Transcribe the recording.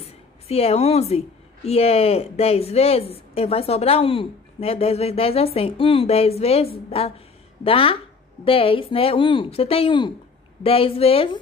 Se é 11 e é 10 vezes, vai sobrar 1, né? 10 vezes 10 é 100. 1, 10 vezes dá 10, né? 1, você tem 1, 10 vezes.